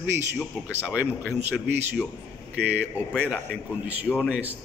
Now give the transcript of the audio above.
Servicio, porque sabemos que es un servicio que opera en condiciones.